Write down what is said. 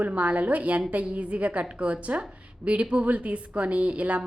మాలలు ఎంత ఈజీగా కట్టుకోవచ్చో. విడి పువ్వులు తీసుకొని ఇలా.